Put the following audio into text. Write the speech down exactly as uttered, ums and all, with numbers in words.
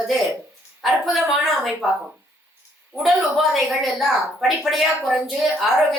அற்புதமான அமைப்பாகும். உடல் உபாதைகள் எல்லாம் படிப்படியா குறைஞ்சு ஆரோக்கிய.